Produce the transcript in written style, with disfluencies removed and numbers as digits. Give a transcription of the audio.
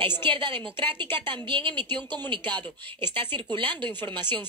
La Izquierda Democrática también emitió un comunicado. Está circulando información